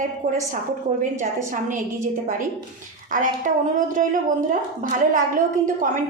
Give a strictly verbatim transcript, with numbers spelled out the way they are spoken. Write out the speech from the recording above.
করে সাপোর্ট করবেন, যাতে সামনে এগিয়ে যেতে পারি। আর একটা অনুরোধ রইল বন্ধুরা, ভালো লাগলেও কিন্তু কমেন্ট।